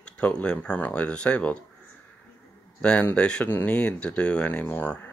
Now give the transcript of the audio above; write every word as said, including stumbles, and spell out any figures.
totally and permanently disabled, then they shouldn't need to do any more.